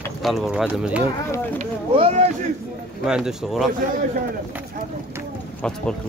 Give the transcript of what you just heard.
طالب 4 المليون، ما عندوش الغراق. تبارك.